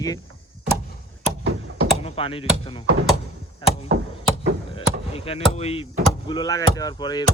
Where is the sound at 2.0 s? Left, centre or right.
Left.